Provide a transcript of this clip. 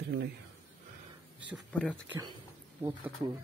Все в порядке. Вот такой.